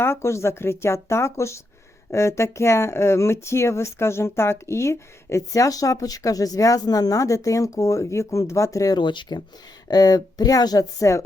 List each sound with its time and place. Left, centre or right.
0.0 s speech: left
5.5 s speech: left
9.9 s speech: left